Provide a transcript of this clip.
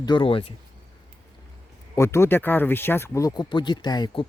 Дорозі. Отут, я кажу, весь час було купу дітей, купу.